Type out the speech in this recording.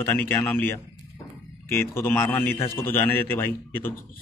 पता नहीं क्या नाम लिया कि इसको तो मारना नहीं था, इसको तो जाने देते भाई, ये तो।